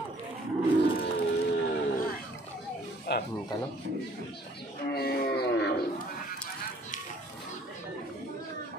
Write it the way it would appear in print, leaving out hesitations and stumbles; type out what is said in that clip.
Tano.